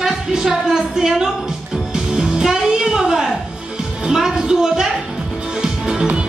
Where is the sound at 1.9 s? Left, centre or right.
Centre.